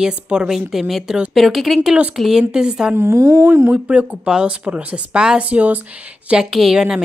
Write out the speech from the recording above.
10 por 20 metros. Pero ¿qué creen? Que los clientes estaban muy, muy preocupados por los espacios, ya que iban a